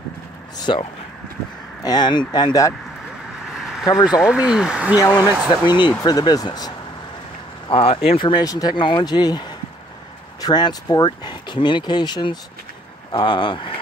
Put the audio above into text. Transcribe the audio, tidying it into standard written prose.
So, and that covers all the elements that we need for the business. Information technology, transport, communications,